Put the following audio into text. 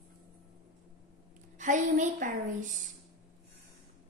How do you make batteries?